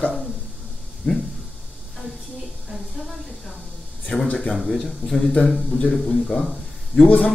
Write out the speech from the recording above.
응? 아니, 아니 세 번째 게 안 보여. 세 번째 게 안 구해져? 우선 일단 문제를 보니까 요